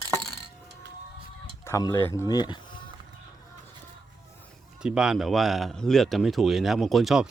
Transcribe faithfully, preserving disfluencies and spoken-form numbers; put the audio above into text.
ทำเลยดูนี่ ที่บ้านแบบว่าเลือกกันไม่ถูกเลยนะบางคนชอบ